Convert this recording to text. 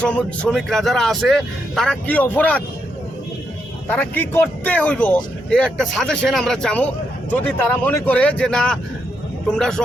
শ্রমিকরা যারা আছে, তারা কি অপরাধ, তারা কি করতে হইব, এই একটা সাজেশন আমরা চামু। যদি তারা মনে করে যে না, তোমরা।